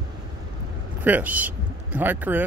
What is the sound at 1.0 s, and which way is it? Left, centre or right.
Speech, centre.